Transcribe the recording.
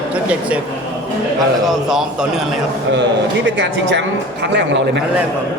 ช่อง 7 เสร็จแล้วก็ซ้อมต่อเนื่องเลยครับ เออนี่เป็นการชิงแชมป์ครั้งแรกของเราเลยไหม ครั้งแรกครับ